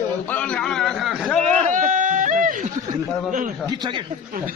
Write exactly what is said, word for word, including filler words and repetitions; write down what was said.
गीत छ के?